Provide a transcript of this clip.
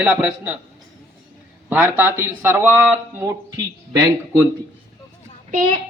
पहिला प्रश्न, भारतातील सर्वात मोठी बँक कोणती? ते.